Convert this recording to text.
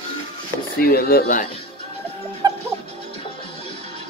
Let's see what it looked like.